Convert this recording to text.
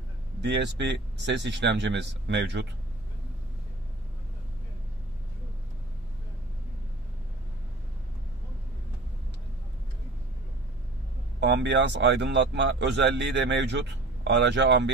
DSP ses işlemcimiz mevcut. Ambiyans aydınlatma özelliği de mevcut. Araca ambiyans